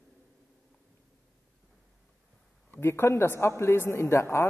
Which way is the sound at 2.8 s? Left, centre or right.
Left.